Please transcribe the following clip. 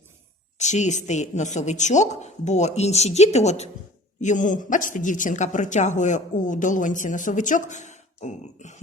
Чистий носовичок, бо інші діти, от йому, бачите, дівчинка протягує у долонці носовичок.